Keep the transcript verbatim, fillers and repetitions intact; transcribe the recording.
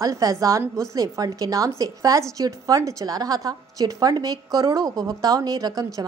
अल फैजान मुस्लिम fund के नाम से फैज चिट फंड चला रहा था। चिट फंड में करोड़ों उपभोक्ताओं ने रकम जमा।